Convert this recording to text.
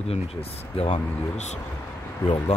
Döneceğiz. Devam ediyoruz yolda.